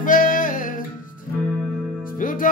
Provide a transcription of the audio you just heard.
Fast. Spilt.